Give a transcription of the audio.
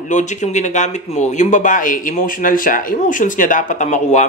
Logic yung ginagamit mo, yung babae, emotional siya, emotions niya dapat ang makuha.